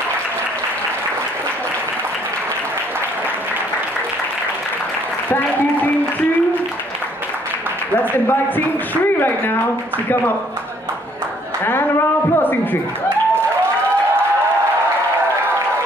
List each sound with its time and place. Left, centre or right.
8.1 s a woman's voice: left